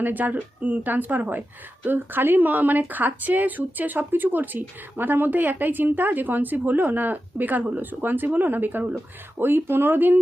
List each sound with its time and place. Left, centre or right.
0.0 s a woman's voice: right
9.4 s speech: right